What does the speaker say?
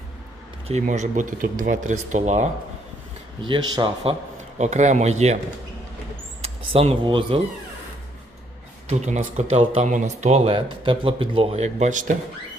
Такий може бути тут 2-3 стола. Є шафа. Окремо є санвузол. Тут у нас котел, там у нас туалет, тепла підлога, як бачите.